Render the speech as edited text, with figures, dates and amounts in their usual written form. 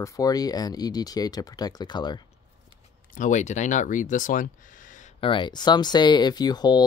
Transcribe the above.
40 and EDTA to protect the color. Oh wait, did I not read this one? Alright, some say if you hold